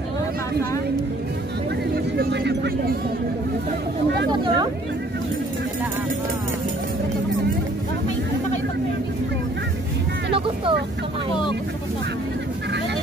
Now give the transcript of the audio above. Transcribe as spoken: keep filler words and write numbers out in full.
Gusto nyo? Sino gusto? Ako, gusto ko sa.